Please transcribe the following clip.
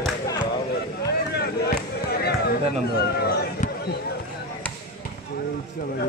ఎంతైనా.